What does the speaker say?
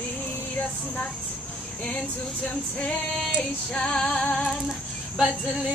Lead us not into temptation, but deliver.